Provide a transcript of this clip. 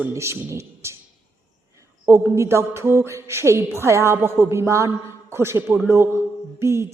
40 minute. অগ্নিদগ্ধ সেই ভয়াবহ বিমান খসে পড়ল।